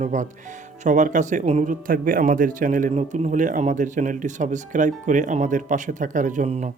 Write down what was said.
ধন্যবাদ। সবার কাছে অনুরোধ থাকবে, আমাদের চ্যানেলে নতুন হলে আমাদের চ্যানেলটি সাবস্ক্রাইব করে আমাদের পাশে থাকার জন্য।